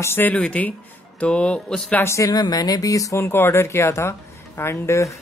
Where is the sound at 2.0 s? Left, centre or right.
Left.